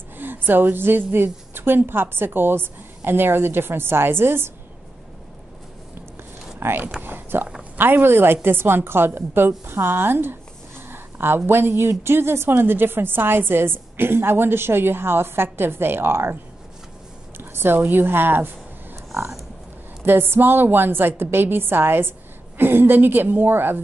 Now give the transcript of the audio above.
So these the twin popsicles, and there are the different sizes. All right, so I really like this one called Boat Pond. When you do this one in the different sizes, I wanted to show you how effective they are. So you have the smaller ones, like the baby size, then you get more of